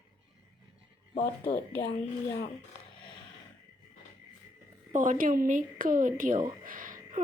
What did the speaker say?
บอสเกิดยัง บอสยังไม่เกิดเดี๋ยว